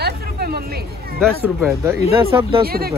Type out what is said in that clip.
10 रुपए मम्मी। 10 रुपए, इधर सब 10 रुपए।